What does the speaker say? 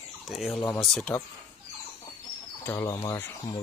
তো এই হলো আমার সেট আপ, এটা হলো আমার।